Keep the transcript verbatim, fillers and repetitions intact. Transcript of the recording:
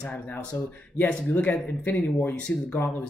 Times now. So yes, if you look at Infinity War, you see the gauntlet was